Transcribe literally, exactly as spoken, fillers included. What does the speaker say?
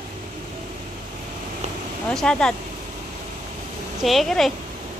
О, шадат. Чегире.